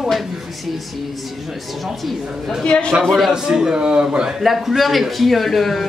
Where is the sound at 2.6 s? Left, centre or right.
Left.